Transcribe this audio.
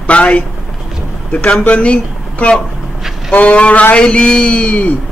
By the company called O'Reilly.